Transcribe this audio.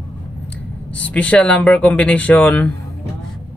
Special number combination.